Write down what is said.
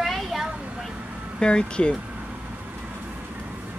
Gray, yellow, and white. Very cute.